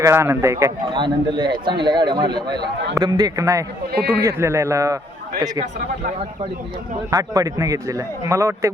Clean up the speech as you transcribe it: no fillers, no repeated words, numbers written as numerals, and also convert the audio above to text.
वेगळा आनंद आहे काय? आनंद लय आहे, चांगल्या गाड्या मारल्या पहिला. एकदम देखणं आहे. कुठून घेतलेलं याला, कसं काय? आटपाडीतनं घेतलेलं आहे. मला वाटतं.